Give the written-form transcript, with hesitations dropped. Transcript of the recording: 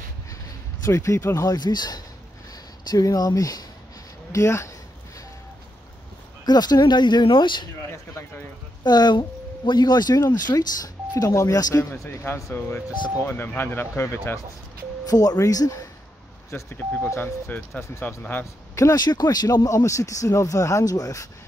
Three people in high-vis, two in army gear. Good afternoon, how are you doing, all right? Yes, good, thanks, how are you? What are you guys doing on the streets, if you don't mind me asking? Birmingham City Council, we're just supporting them, handing out COVID tests. For what reason? Just to give people a chance to test themselves in the house. Can I ask you a question? I'm a citizen of Handsworth.